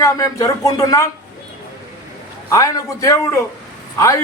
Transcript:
మేము జరుపుకుంటున్నాం. ఆయనకు దేవుడు.